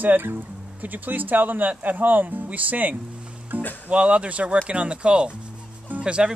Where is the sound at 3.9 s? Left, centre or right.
Right.